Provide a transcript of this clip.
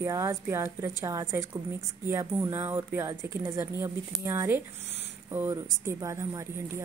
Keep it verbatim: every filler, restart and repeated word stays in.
प्याज प्याज फिर अच्छा सा इसको मिक्स किया, भूना और प्याज देखिए नज़र नहीं अब इतनी आ रहे। और उसके बाद हमारी हंडी।